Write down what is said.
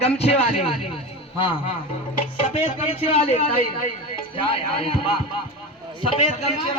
गमछे वाले, हाँ, सफेद गमछे वाले ताई जा यार, सफेद गमछे।